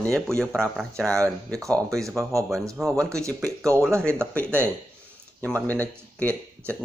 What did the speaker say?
នាពួកយើងប្រើប្រាស់ច្រើនវាខុសអំពីសៀវភៅ Horween។ សៀវភៅ Horween គឺជាពាក្យគោលរៀនតែពាក្យទេខ្ញុំអត់មានគៀតចិត្ត។